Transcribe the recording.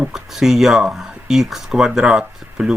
Функція x квадрат.